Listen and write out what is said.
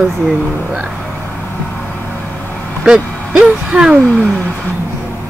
You guys. But this how many times.